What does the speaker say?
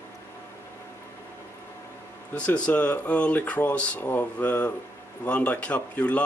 This is an early cross of Vanda capulana.